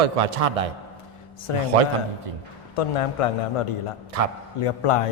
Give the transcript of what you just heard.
อยกว่าชาติใด แสดง ขอให้ ว่า ทำจริง ต้นน้ำกลางน้ำเราดีละ ๆครับ เหลือปลาย